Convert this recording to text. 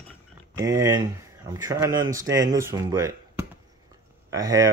And I'm trying to understand this one, but I have